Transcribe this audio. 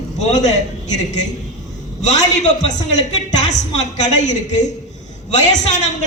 போதை இருக்கு, வாலிப பசங்களுக்கு டாஸ்மாக் கடை இருக்கு, வயசானவங்க.